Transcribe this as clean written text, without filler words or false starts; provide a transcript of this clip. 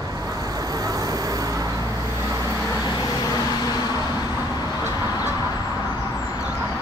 (no speech)